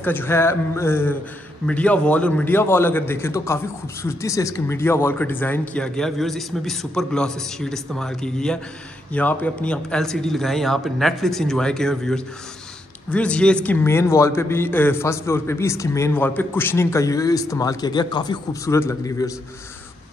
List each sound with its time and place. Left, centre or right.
0.0 s a man's voice: centre